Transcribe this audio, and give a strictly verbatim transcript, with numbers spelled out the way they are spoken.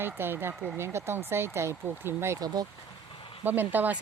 ใจจ้ะปลูกหยังก็ต้องใส่ใจปลูกถิ่มไว้ก็บ่ บ่แม่นแต่ว่า